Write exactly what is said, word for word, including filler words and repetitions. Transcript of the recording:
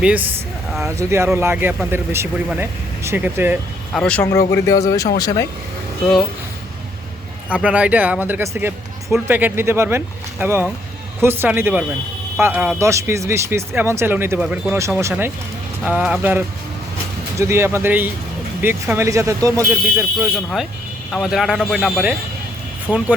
বীজ যদি আরও লাগে আপনাদের বেশি পরিমাণে, সেক্ষেত্রে আরও সংগ্রহ করে দেওয়া যাবে, সমস্যা নাই। তো আপনারা এটা আমাদের কাছ থেকে ফুল প্যাকেট নিতে পারবেন এবং খুচরা নিতে পারবেন, দশ পিস বিশ পিস এমন চাইলেও নিতে পারবেন, কোনো সমস্যা নাই। আপনার যদি আপনাদের এই বিগ ফ্যামিলি যাতে তরমুজের বীজের প্রয়োজন হয়, আমাদের আটানব্বই নাম্বারে ফোন করে।